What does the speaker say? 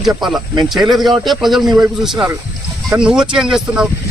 చెప్పాలా, మేము చేయలేదు కాబట్టి ప్రజలు నీ వైపు చూసినారు, కానీ నువ్వు వచ్చి ఏం చేస్తున్నావు?